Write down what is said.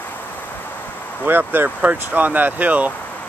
Way up there, perched on that hill,